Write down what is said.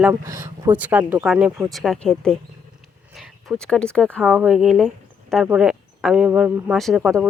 ফুচকার দোকানে ফুচকা খেতে। ফুচকা টুচকা খাওয়া হয়ে গেলে তারপরে আমি আবার মার সাথে কথা।